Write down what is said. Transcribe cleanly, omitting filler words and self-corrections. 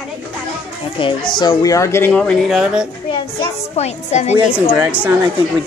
Okay, so we are getting what we need out of it? We have 6.74. If we had some Draxxon, I think we'd